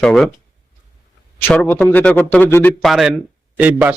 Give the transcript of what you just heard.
হবে। সর্বপ্রথম যেটা করতে হবে, যদি পারেন এই।